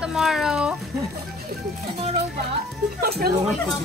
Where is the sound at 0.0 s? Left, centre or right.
Centre.